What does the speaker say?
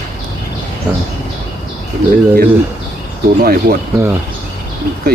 เดี๋ยว เขียนตัวน้อยโพด เออ เคย